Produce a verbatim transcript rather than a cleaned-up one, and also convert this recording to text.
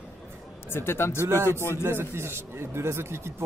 C'est peut-être un petit peu tôt pour le dire. De l'azote liquide pour